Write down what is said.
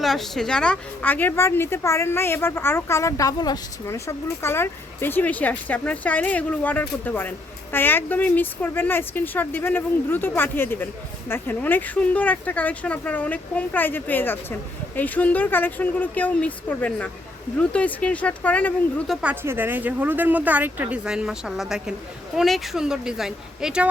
আসছে। যারা আগের বার নিতে পারেন না, এবার আরও কালার ডাবল আসছে, মানে সবগুলো কালার বেশি বেশি আসছে। আপনারা চাইলে এগুলো অর্ডার করতে পারেন, তাই একদমই মিস করবেন না। স্ক্রিনশট দিবেন এবং দ্রুত পাঠিয়ে দিবেন। দেখেন অনেক সুন্দর একটা কালেকশন আপনারা অনেক কম প্রাইজে পেয়ে যাচ্ছেন। এই সুন্দর কালেকশনগুলো কেউ মিস করবেন না, দ্রুত স্ক্রিনশট করেন এবং দ্রুত পাঠিয়ে দেন। এই যে হলুদের মধ্যে আরেকটা ডিজাইন, মাশাআল্লাহ দেখেন অনেক সুন্দর ডিজাইন এটাও।